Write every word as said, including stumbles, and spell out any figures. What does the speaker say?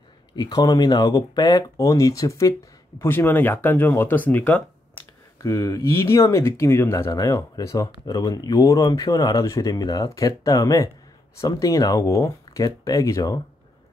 economy 나오고 back on its feet 보시면은 약간 좀 어떻습니까? 그 idiom의 느낌이 좀 나잖아요. 그래서 여러분, 요런 표현을 알아두셔야 됩니다. get 다음에 something이 나오고 get back이죠.